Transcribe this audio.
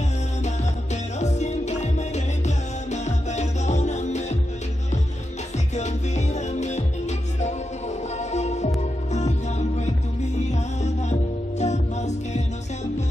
Ama, pero siempre me reclama, perdóname, así que olvídame. Hay algo en tu mirada, llamas que no se apagan.